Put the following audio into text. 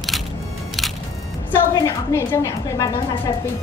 So OK អ្នកនរគ្នាអញ្ចឹងអ្នកនរគ្នាបានដឹងថា selfie.